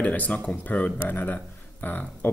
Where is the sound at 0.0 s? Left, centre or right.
Left.